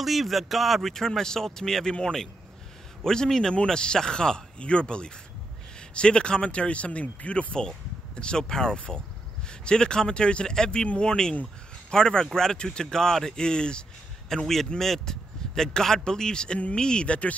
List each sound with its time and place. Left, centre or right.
0.0 s speech: centre
3.0 s a man's voice: centre
14.3 s a man's voice: centre; by 17.3 s left